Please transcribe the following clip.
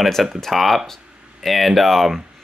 When it's at the top, and